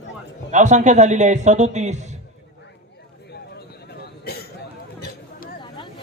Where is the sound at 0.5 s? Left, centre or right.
Right.